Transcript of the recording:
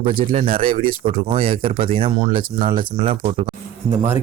பட்ஜெட்டில் நிறைய வீடியோஸ் போட்டிருக்கோம். ஏக்கர் பார்த்தீங்கன்னா 3 லட்சம் 4 லட்சம்லாம் போட்டிருக்கோம். இந்த மாதிரி.